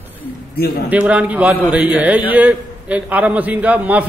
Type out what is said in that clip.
देवरान की बात हो रही है। ये आरा मशीन का माफिया।